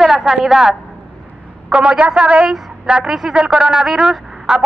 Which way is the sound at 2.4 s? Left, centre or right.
Centre.